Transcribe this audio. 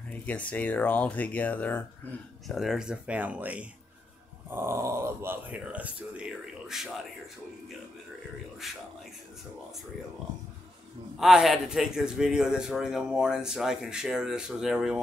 You can see they're all together. So there's the family all above here. Let's do the aerial shot here so we can get a better aerial shot like this of all three of them. I had to take this video this early in the morning so I can share this with everyone.